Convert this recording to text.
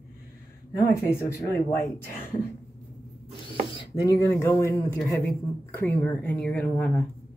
Now my face looks really white. Then you're going to go in with your heavy creamer and you're going to want to